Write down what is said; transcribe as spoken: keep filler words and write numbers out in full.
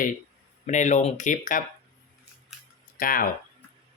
ไม่ได้ลงคลิปครับ เก้า